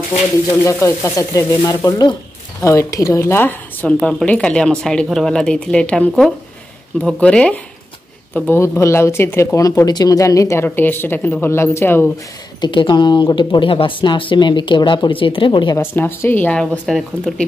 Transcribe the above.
ପୁଅ ଦୁଇ ଜଣ ଯାକ ଏକା ସାଥିରେ ବେମାର ପଡ଼ିଲୁ। ଆଉ ଏଠି ରହିଲା ସୋନପାମ୍ପୁଡ଼ି, କାଲି ଆମ ସାଇଡ଼ ଘରବାଲା ଦେଇଥିଲେ ଏଇଟା ଆମକୁ ଭୋଗରେ। ତ ବହୁତ ଭଲ ଲାଗୁଛି। ଏଥିରେ କ'ଣ ପଡ଼ିଛି ମୁଁ ଜାଣିନି, ତାର ଟେଷ୍ଟଟା କିନ୍ତୁ ଭଲ ଲାଗୁଛି। ଆଉ ଟିକେ କ'ଣ ଗୋଟେ ବଢ଼ିଆ ବାସ୍ନା ଆସୁଛି, ମେ ବି କେବଡ଼ା ପଡ଼ିଛି ଏଥିରେ, ବଢ଼ିଆ ବାସ୍ନା ଆସୁଛି। ୟା ଅବସ୍ଥା ଦେଖନ୍ତୁ।